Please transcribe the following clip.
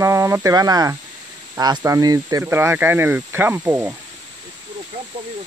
No te van a... Hasta ni te trabaja acá en el campo. Es puro campo, amigos.